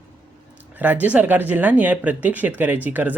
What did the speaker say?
राज्य सरकार जिल्हानिहाय प्रत्येक शेतकऱ्याची कर्ज.